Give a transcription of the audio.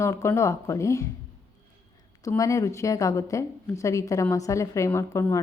ನೋಡಿಕೊಂಡು ಹಾಕ್ಕೊಳ್ಳಿ. ತುಂಬಾ ರುಚಿಯಾಗುತ್ತೆ. ಒಂದ್ಸರಿ ಈ ಥರ ಮಸಾಲೆ ಫ್ರೈ ಮಾಡ್ಕೊಂಡು.